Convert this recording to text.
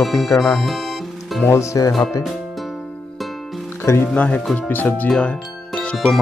Shopping करना है mall से, यहाँ पे खरीदना है कुछ भी सब्जियां है, सुपर।